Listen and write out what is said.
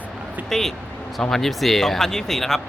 City 2024 2024 นะครับ